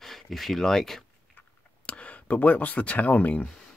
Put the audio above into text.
if you like. But what's the Tower mean?